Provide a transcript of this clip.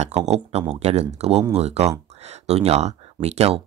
Con út trong một gia đình có 4 người con. Tuổi nhỏ, Mỹ Châu.